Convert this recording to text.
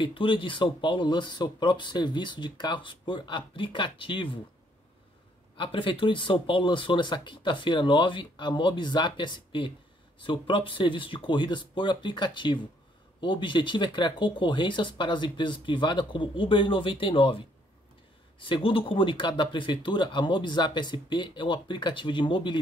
Prefeitura de São Paulo lança seu próprio serviço de carros por aplicativo. A Prefeitura de São Paulo lançou nesta quinta-feira 9 a MobZap SP, seu próprio serviço de corridas por aplicativo. O objetivo é criar concorrências para as empresas privadas como Uber 99. Segundo o comunicado da Prefeitura, a MobZap SP é um aplicativo de mobilidade.